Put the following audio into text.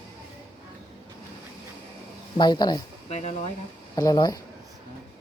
ใบเท่าไหร่ ใบละ100ครับ ใบละ100